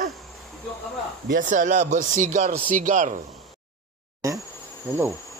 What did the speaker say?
Biasalah bersigar-sigar. Eh? Hello.